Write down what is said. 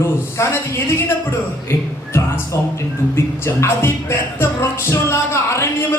కానీ అది ఎదిగినప్పుడు, it transformed into big jungle. అది పెద్ద వృక్షంలాగా అరణ్యము.